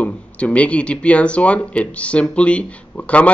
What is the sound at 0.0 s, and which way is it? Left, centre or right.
Speech, centre.